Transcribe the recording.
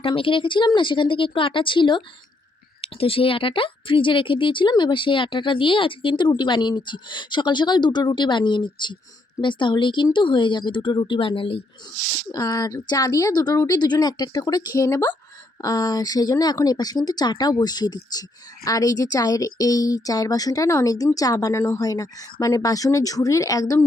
আটা মেখে রেখেছিলাম না, সেখান থেকে একটু আটা ছিল, তো সেই আটাটা ফ্রিজে রেখে দিয়েছিলাম। এবার সেই আটাটা দিয়ে আজকে কিন্তু রুটি বানিয়ে নিচ্ছি। সকাল সকাল দুটো রুটি বানিয়ে নিচ্ছি, ব্যাস তাহলেই কিন্তু হয়ে যাবে দুটো রুটি বানালেই। আর চা দিয়ে দুটো রুটি দুজনে একটা একটা করে খেয়ে নেব। আর সেই জন্য এখন এপাশে কিন্তু চাটাও বসিয়ে দিচ্ছি। আর এই যে চায়ের বাসনটা না অনেকদিন চা বানানো হয় না, মানে বাসনের ঝুড়ির একদম।